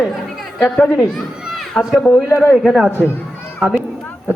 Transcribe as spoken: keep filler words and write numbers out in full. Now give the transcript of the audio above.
একটা জিনিস, আজকে মহিলারা এখানে আছে, আমি।